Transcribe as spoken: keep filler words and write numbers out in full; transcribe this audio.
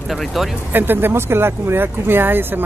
Territorio. Entendemos que la comunidad Kumiai se